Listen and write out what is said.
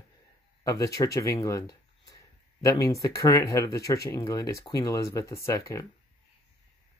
of the Church of England. That means the current head of the Church of England is Queen Elizabeth II.